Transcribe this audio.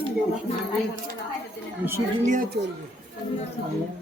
ওষুধ নিয়ে চলবে।